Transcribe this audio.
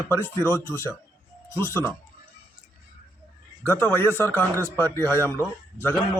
పరిస్థితి ఈరోజు చూస్తున్నాం. గత వైఎస్ఆర్ కాంగ్రెస్ పార్టీ హయాంలో జగన్మోహన్